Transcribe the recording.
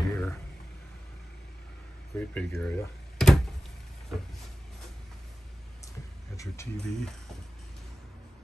Here, great big area. Got your TV.